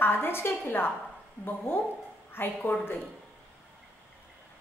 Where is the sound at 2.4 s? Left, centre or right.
Left.